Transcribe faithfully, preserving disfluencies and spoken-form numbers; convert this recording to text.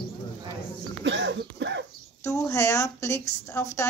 Du Herr blickst auf deine